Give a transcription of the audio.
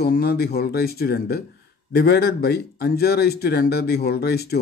1 the whole raise to 2 divided by 5 raise to 2 the whole raise to.